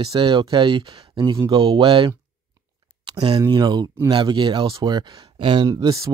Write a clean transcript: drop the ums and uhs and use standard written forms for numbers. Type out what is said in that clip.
Say okay, then you can go away and, you know, navigate elsewhere. And this